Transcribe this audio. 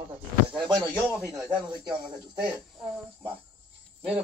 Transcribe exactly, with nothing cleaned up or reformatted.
Vamos a finalizar. Bueno, yo voy a finalizar, no sé qué van a hacer ustedes. Ajá. Va. Miren.